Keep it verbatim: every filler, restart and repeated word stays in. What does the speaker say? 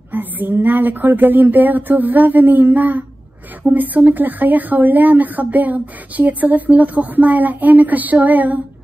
מאזינה לכל גלים באר טובה ונעימה, ומסומק לחייך עולה המחבר, שיצרף מילות חוכמה אל העמק השוער.